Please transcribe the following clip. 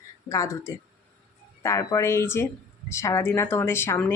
গা ধুতে। তারপরে এই যে সারাদিন আর তোমাদের সামনে।